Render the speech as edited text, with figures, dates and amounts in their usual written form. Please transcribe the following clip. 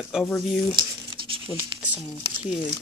Overview with some kids.